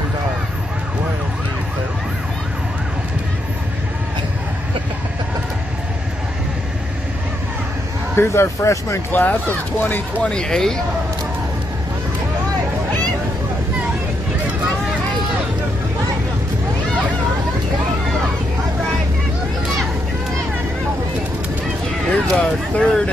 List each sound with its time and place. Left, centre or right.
8.2 s speech: left
9.1 s speech: left
10.2 s speech: centre
22.1 s speech: centre